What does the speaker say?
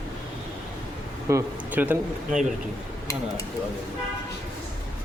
ছেড়ে দেন। না, এবারে ঠিক আছে। না না, একটু আগে।